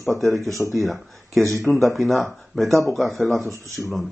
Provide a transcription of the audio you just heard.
Πατέρα και Σωτήρα και ζητούν ταπεινά μετά από κάθε λάθος του συγγνώμη.